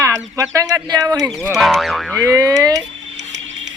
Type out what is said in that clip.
પતંગ જ લેવો હે. એ.